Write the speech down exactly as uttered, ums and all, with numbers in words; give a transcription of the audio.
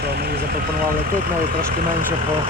То мені запропонували тут, навіть трошки менше по.